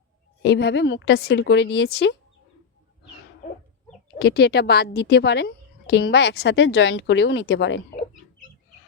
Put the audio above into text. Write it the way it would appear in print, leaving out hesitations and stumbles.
এইভাবে মুখটা সিল করে দিয়েছি। কেটে এটা বাদ দিতে পারেন কিংবা একসাথে জয়েন্ট করেও নিতে পারেন।